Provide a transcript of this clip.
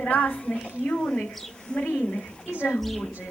Красних, юних, мрійних і жагучих.